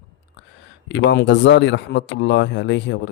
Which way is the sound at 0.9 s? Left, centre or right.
Left.